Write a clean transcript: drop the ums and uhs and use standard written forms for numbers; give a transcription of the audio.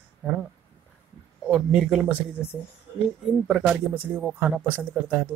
है ना, और मृगल मछली जैसे इन प्रकार की मछलियों को खाना पसंद करता है।